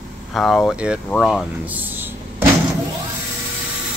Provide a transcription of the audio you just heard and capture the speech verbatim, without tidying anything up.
how it runs.